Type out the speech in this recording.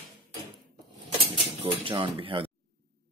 If you go down, we have